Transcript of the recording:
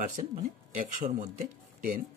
মানে 100-র মধ্যে 10।